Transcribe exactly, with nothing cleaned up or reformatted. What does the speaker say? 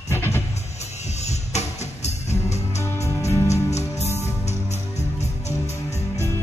(no speech)